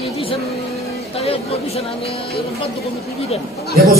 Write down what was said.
Bisa tadi aku bisa nanya lembantu komite bidan. Ya, bos.